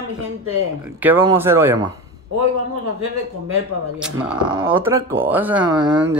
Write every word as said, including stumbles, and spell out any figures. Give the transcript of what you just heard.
Mi gente. ¿Qué vamos a hacer hoy, mamá? Hoy vamos a hacer de comer para variar. No, otra cosa, man.